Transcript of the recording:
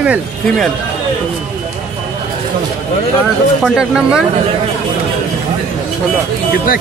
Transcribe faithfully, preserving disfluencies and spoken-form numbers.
Female. Female. Contact number?